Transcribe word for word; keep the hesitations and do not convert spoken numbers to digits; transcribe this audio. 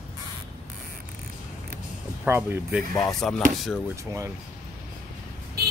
Probably a Big Boss. I'm not sure which one.